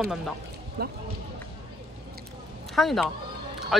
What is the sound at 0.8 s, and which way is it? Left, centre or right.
Speech, right.